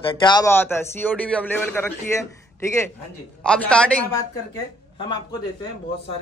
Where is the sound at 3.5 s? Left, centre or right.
Centre.